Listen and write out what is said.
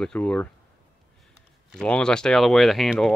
The cooler. As long as I stay out of the way of the handle,